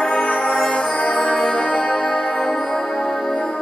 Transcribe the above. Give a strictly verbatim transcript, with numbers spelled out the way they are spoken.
(no speech)